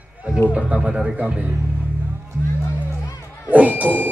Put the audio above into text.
Lagu pertama dari kami. Ungku.